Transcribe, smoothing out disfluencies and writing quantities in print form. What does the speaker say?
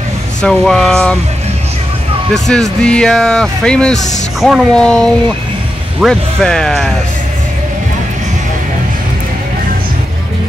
So this is the famous Cornwall Ribfest.